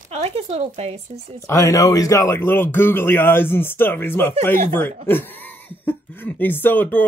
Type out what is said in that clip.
I like his little face. It's I know, he's got like little googly eyes and stuff. He's my favorite. He's so adorable.